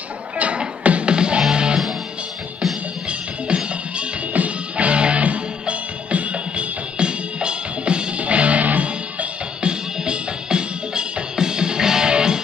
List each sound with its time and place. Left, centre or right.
0.8 s music: right
1.1 s music: right
3.1 s music: right
4.3 s music: right; by 12.4 s centre